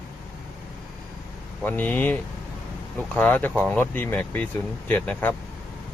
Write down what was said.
วันนี้ ลูกค้าเจ้าของรถ D-Max ปี 07 นะครับ